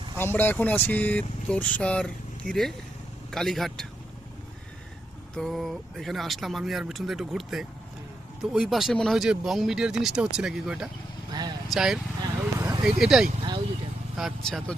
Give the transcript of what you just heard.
আমরা এখন আছি তোরসার তীরে কালীঘাট। তো এখানে আসলাম আমি আর মিঠুন একটু ঘুরতে। তো ওই পাশে মনে হয় যে বং মিডিয়ার জিনিসটা হচ্ছে নাকি গো এটা? হ্যাঁ। চায়ের? হ্যাঁ, এটাই। হ্যাঁ, ওই। আচ্ছা, তো।